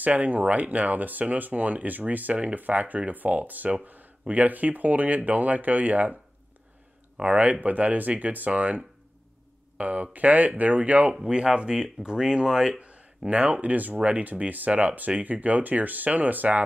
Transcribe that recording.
Setting right now, the Sonos One is resetting to factory default. So we got to keep holding it, don't let go yet. All right, but that is a good sign. Okay, there we go. We have the green light. Now it is ready to be set up. So you could go to your Sonos app.